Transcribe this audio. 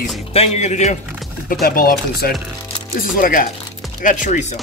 Easy thing you're gonna do is put that bowl off to the side. This is what I got. I got chorizo.